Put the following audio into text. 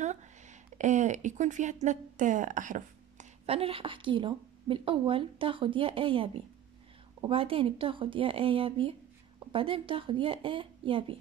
يكون فيها ثلاث أحرف. فأنا رح أحكي له بالأول بتاخد يا A يا B، وبعدين بتاخد يا A يا B، وبعدين بتاخد يا A يا B.